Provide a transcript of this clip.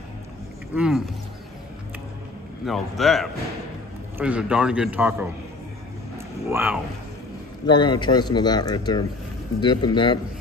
Now that is a darn good taco. Wow. You all got to try some of that right there. Dip in that.